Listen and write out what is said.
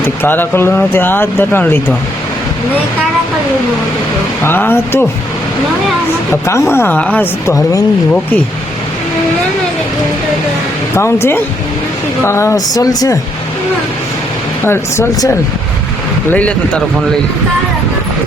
તે કાળા કલરનો તે આ જ દટાણ લીધો. મેં કાળા કલરનો હતો. હા તો. નહીં, આ નથી. કામ આ તો હરવેન વોકી. મને ગમતો હતો. કામ છે? આ સલ છે. હા, સલ સલ લઈ લે તો તારો ફોન લઈ લે. કાળા.